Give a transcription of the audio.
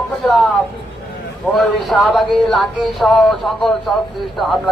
ছিলাম। ওই শাহবাগী লাকি সহ সকল সংশ্লিষ্ট হামলা।